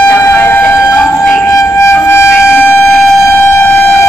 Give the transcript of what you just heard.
Number platform 6.